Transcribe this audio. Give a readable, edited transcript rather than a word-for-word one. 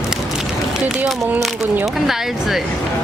드디어 먹는군요. 근데 알지?